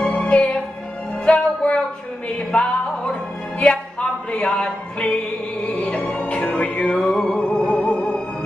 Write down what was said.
If the world to me bowed, yet humbly I plead to you.